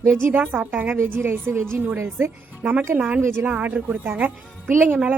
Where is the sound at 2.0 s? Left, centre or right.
Right.